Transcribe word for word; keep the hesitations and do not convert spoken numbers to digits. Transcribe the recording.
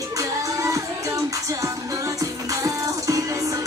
깜짝 놀라지 마. 입에서.